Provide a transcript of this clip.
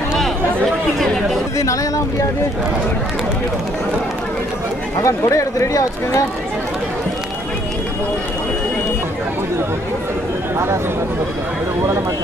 இது நனையலாம் முடியாது. அதான் கொடை எடுத்து ரெடியா வச்சுக்கோங்க.